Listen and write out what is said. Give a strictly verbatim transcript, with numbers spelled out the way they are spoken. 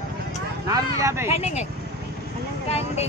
నాలుగు యాభై.